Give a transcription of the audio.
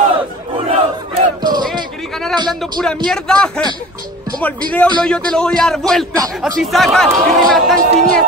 2, 1, tiempo. ¿Querés ganar hablando pura mierda? Como el video, yo te lo voy a dar vuelta. Así saca y rima tan siniestra.